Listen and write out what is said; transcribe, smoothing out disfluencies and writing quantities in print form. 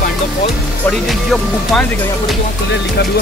Pandav fall. और ये जो गुफाएं दिख रही हैं आपको, देखिए वहाँ क्लियर लिखा भी हुआ।